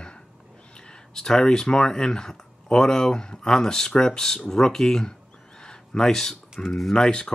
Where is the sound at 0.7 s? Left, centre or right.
Centre.